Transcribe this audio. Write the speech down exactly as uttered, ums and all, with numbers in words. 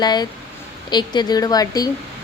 आहे एक ते दीड वाटी.